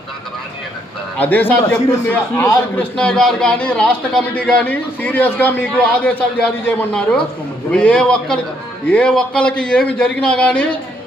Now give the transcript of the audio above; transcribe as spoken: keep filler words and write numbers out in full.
అదే సార్ చెప్తుంది. Are Krishnaiah గారు కానీ రాష్ట్ర కమిటీ కానీ సీరియస్గా మీకు ఆదేశాలు జారీ చేయమన్నారు. ఏ ఒక్కరి ఏ ఒక్కరికి ఏమి జరిగినా కానీ.